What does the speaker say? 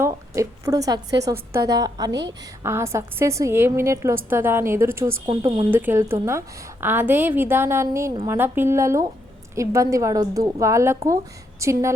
ఎప్పుడు సక్సెస్ వస్తుందా అని, ఆ సక్సెస్ ఏ మినిట్లో వస్తుందా అని ఎదురు చూసుకుంటూ ముందుకెళ్తున్నా. అదే విధానాన్ని మన పిల్లలు ఇబ్బంది పడొద్దు, వాళ్ళకు చిన్న.